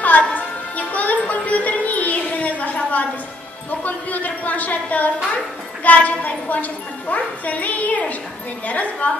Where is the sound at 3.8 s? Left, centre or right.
Left.